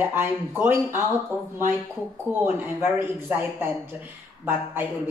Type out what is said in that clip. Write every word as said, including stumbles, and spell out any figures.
I'm going out of my cocoon. I'm very excited, but I always